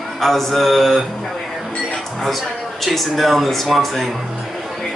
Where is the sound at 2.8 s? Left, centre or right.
Centre.